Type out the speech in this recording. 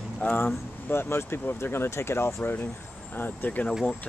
But most people, if they're going to take it off-roading, they're going to want to